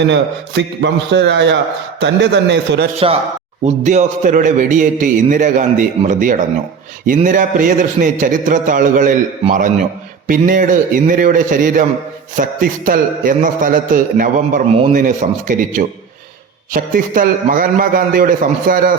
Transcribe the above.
സിഖ് വംശജരായ തന്റെ തന്നെ സുരക്ഷാ ഉദ്യോഗസ്ഥരുടെ വെടിയേറ്റ് ഇന്ദിരാഗാന്ധി മൃതിയടഞ്ഞു. ഇന്ദിരാ പ്രിയദർശിനി ചരിത്രത്താളുകളിൽ മറഞ്ഞു. പിന്നീട് ഇന്ദിരയുടെ ശരീരം ശക്തിസ്ഥൽ എന്ന സ്ഥലത്ത് നവംബർ 3-ന് സംസ്കരിച്ചു. ശക്തിസ്ഥൽ മഹാത്മാഗാന്ധിയുടെ സംസ്കാര